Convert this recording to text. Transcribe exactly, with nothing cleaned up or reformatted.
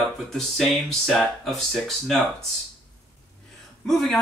Up with the same set of six notes. Moving on.